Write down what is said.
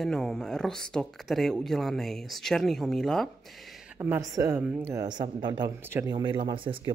Jenom roztok, který je udělaný z černého mýdla, z černého mýdla marsejského.